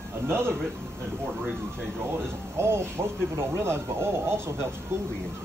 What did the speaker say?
Another important reason to change your oil is oil, most people don't realize, but oil also helps cool the engine.